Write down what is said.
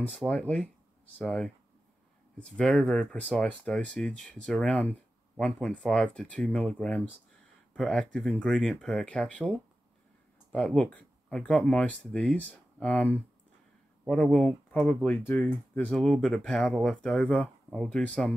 Slightly. So it's very, very precise dosage. It's around 1.5 to 2 milligrams per active ingredient per capsule. But look, I got most of these. What I will probably do, there's a little bit of powder left over. I'll do some.